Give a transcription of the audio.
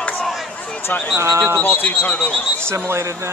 So try, get the ball till you turn it over. Simulated.